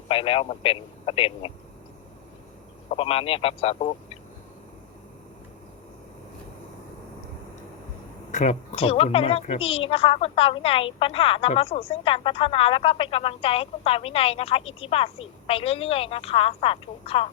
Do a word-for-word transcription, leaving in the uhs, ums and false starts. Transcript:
ไปแล้วมันเป็นประเด็นไง ก็ประมาณนี้ครับสาธุ ครับถือว่า ขอบคุณ เป็นเรื่อง มากครับ ที่ดีนะคะ คุณตาวินัยปัญหานำมาสู่ซึ่งการพัฒนาแล้วก็เป็นกำลังใจให้คุณตาวินัยนะคะ อิทธิบาทสี่ไปเรื่อยๆนะคะ สาธุค่ะ